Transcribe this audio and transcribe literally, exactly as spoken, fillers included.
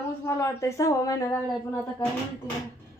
मला वाटतंय सहावा महिना लागलाय, पण आता काय माहिती नाही.